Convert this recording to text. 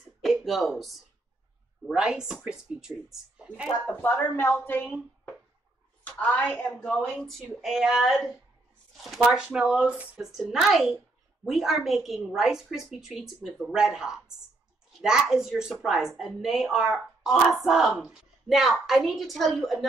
It goes. Rice Krispie Treats. We've got the butter melting. I am going to add marshmallows because tonight we are making Rice Krispie Treats with Red Hots. That is your surprise, and they are awesome. Now, I need to tell you another.